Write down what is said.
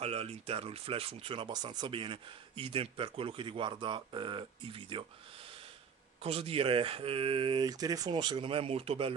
All'interno il flash funziona abbastanza bene, idem per quello che riguarda i video. Cosa dire? Il telefono secondo me è molto bello.